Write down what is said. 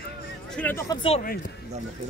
شكون عنده 45؟